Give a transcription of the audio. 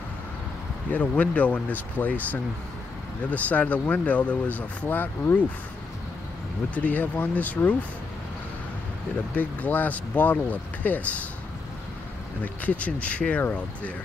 He had a window in this place, and on the other side of the window there was a flat roof. And what did he have on this roof? He had a big glass bottle of piss and a kitchen chair out there.